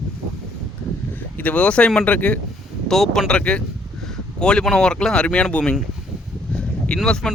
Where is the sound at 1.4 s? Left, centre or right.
Left.